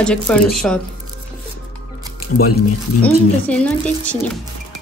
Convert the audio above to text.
Dia que for no shopping. Bolinha, lindinha. Tá sendo uma tetinha.